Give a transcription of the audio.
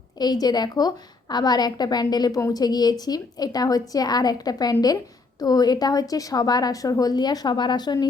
এই যে দেখো, আবার একটা প্যান্ডেলে পৌঁছে গিয়েছি। এটা হচ্ছে আর একটা প্যান্ডেল। তো এটা হচ্ছে সবার আসর, হলদিয়া সবার আসর।